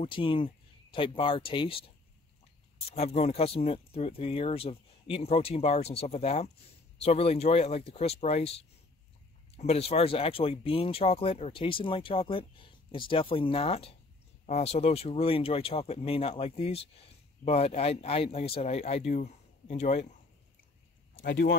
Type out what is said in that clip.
Protein type bar taste. I've grown accustomed to it through the years of eating protein bars and stuff like that. So I really enjoy it. I like the crisp rice. But as far as actually being chocolate or tasting like chocolate, it's definitely not. So those who really enjoy chocolate may not like these. But I like I said, I do enjoy it. I do want